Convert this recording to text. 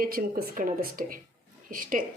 ಚಿಮ್ಕಿಸ್ಕೊಳೋದಷ್ಟೇ, ಇಷ್ಟೇ.